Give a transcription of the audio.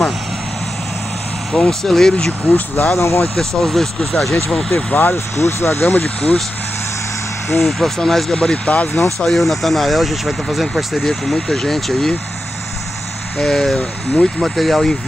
Com um celeiro de cursos lá, não vão ter só os dois cursos da gente, vão ter vários cursos, uma gama de cursos com profissionais gabaritados, não só eu e o Natanael, a gente vai estar fazendo parceria com muita gente aí. Muito material em